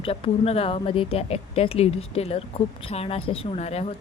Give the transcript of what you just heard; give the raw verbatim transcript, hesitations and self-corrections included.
आमच्या पूर्ण गावामध्ये त्या एकट्याच लेडीज टेलर खूप छान अशा शिवणाऱ्या होत्या.